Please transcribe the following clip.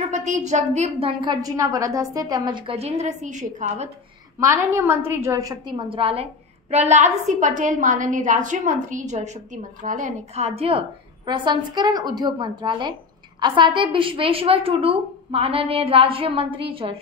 રાષ્ટ્રપતિ જગદીપ ધનખડજીના વરદ હસ્તે તેમજ ગજેન્દ્રસિંહ શેખાવત, માનનીય મંત્રી, જળશક્તિ મંત્રાલય, પ્રહલાદસિંહ પટેલ, માનનીય રાજ્યમંત્રી, જળશક્તિ મંત્રાલય અને ખાદ્ય પ્રસંસ્કરણ ઉદ્યોગ મંત્રાલય, આ સાથે બિશ્વેશ્વર ટુડુ, માનનીય રાજ્યમંત્રી, જળ